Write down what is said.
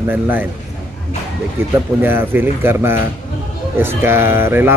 Lain-lain. Jadi kita punya feeling karena SK relawan.